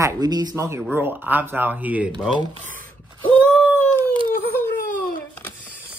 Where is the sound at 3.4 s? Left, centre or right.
Left.